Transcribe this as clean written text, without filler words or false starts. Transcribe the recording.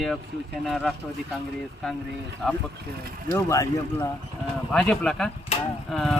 शिवसेना, राष्ट्रवादी काँग्रेस, काँग्रेस, अपक्ष? देव भाजपला. भाजपला का?